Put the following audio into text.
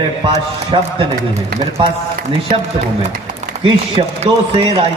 मेरे पास शब्द नहीं है, मेरे पास निशब्द हूं मैं। किस शब्दों से।